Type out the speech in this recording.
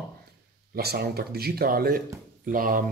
La soundtrack digitale, la